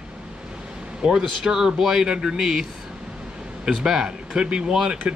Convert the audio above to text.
or the stirrer blade underneath is bad. It could be one, it could